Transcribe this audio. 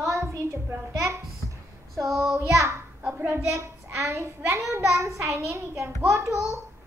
All the future projects. So yeah, projects, and if when you're done sign in, you can go to.